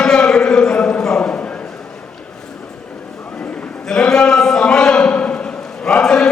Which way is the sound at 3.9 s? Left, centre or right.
Centre.